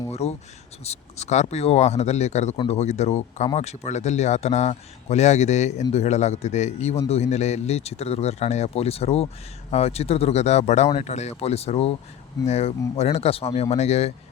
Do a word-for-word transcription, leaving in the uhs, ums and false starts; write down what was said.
ಮೂವರು ಸ್ಕಾರ್ಪಿಯೋ ವಾಹನದಲ್ಲಿ ಕರೆದುಕೊಂಡು ಹೋಗಿದ್ದರು. ಕಾಮಾಕ್ಷಿಪಾಳ್ಯದಲ್ಲಿ ಆತನ ಕೊಲೆಯಾಗಿದೆ ಎಂದು ಹೇಳಲಾಗುತ್ತಿದೆ. ಈ ಒಂದು ಹಿನ್ನೆಲೆಯಲ್ಲಿ ಚಿತ್ರದುರ್ಗ ಠಾಣೆಯ ಪೊಲೀಸರು, ಚಿತ್ರದುರ್ಗದ ಬಡಾವಣೆ ಠಾಣೆಯ ಪೊಲೀಸರು ರೇಣುಕಾಸ್ವಾಮಿಯ ಮನೆಗೆ.